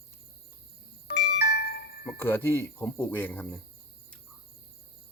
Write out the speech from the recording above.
มะเขือที่ผมปลูกเองครับเนี่ย